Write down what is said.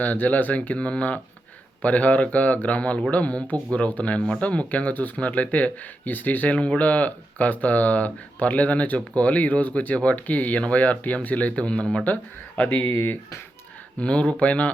జలాశయం కింద ఉన్న పరిహారక గ్రామాలు కూడా ముంపుకు గురవుతున్నాయి అన్నమాట. ముఖ్యంగా చూసుకున్నట్లయితే ఈ శ్రీశైలం కూడా కాస్త పర్లేదనే చెప్పుకోవాలి. ఈ రోజుకి వచ్చేపాటికి 86 టీఎంసీలు అయితే ఉందన్నమాట. అది 100 పైన.